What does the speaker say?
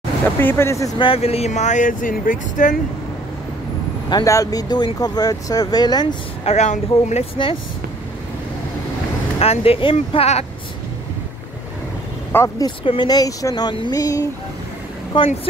So people, this is Mervelee Myers in Brixton, and I'll be doing covert surveillance around homelessness and the impact of discrimination on me.